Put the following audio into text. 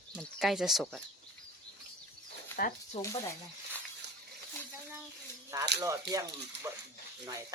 มันใกล้จะสุกอะ ตัดสูงปะไหนนะ ตัดโลดเพียง หน่อย。